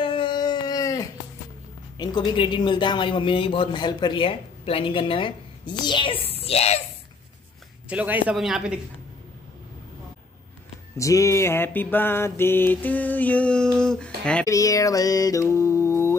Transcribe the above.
इनको भी क्रेडिट मिलता है, हमारी मम्मी ने भी बहुत हेल्प करी है प्लानिंग करने में। यस यस, चलो गाइस अब हम यहाँ पे देख जी, happy birthday to you, happy birthday.